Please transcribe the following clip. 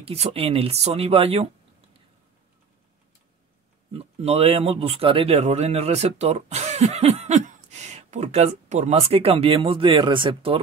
En el Sony Vaio no debemos buscar el error en el receptor. Por más que cambiemos de receptor,